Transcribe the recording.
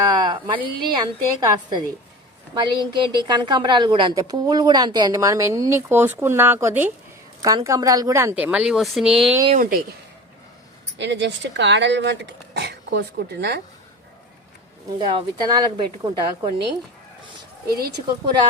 మళ్ళీ అంతే కాస్తుంది. మళ్ళీ ఇంకేంటి, కనకాంబరాలు కూడా అంతే, పువ్వులు కూడా అంతే అండి. మనం ఎన్ని కోసుకున్నా కొద్దీ కనకాంబరాలు కూడా అంతే, మళ్ళీ వస్తూనే ఉంటాయి. నేను జస్ట్ కాడలు మటుకు కోసుకుంటున్నా, ఇంకా విత్తనాలకు పెట్టుకుంటా కొన్ని. ఇది చుక్కకూర.